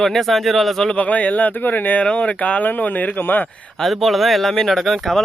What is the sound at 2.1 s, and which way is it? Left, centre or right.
Speech, left.